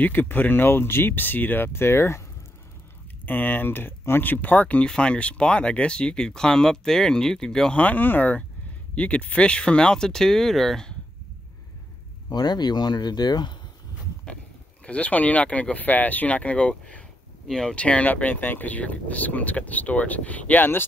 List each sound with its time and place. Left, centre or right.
0.0 s speech: left
3.3 s speech: left; by 7.7 s centre
7.7 s speech: left; by 11.0 s centre
13.2 s speech: left
14.9 s speech: left